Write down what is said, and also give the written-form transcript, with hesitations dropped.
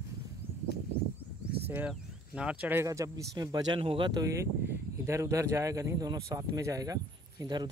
से नार चढ़ेगा, जब इसमें वजन होगा तो ये इधर उधर जाएगा नहीं, दोनों साथ में जाएगा, इधर उधर।